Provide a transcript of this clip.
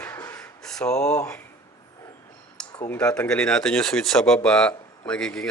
So, kung tatanggalin natin yung switch sa baba, magiging